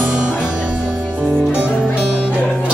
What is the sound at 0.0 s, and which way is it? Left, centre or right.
Music, right.